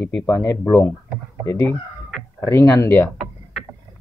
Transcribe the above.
Pipanya blong, jadi ringan dia.